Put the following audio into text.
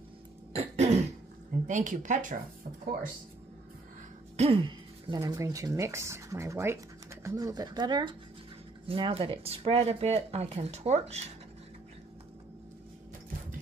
And thank you, Petra, of course. Then I'm going to mix my white a little bit better. Now that it's spread a bit, I can torch.